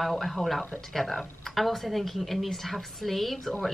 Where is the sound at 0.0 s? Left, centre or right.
Centre.